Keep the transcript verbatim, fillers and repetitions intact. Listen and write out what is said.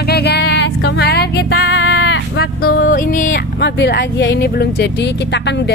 Oke guys, kemarin kita waktu ini mobil Agya ini belum jadi, kita kan udah.